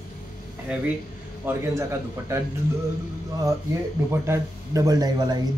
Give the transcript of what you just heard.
Heavy organza का दुपट्टा, ये दुपट्टा double die वाला है।